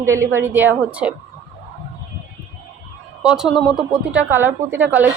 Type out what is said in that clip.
Delivery দেওয়া হচ্ছে। পছন্দ মতো প্রতিটা কালার, প্রতিটা কালেকশন।